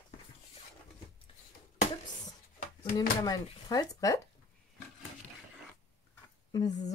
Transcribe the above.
Ups. Und nehme da mein Falzbrett.